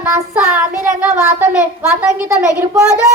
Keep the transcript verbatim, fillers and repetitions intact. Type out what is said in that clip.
నా సామిరంగా వాతమే వాతంగితం ఎగిరిపోదు.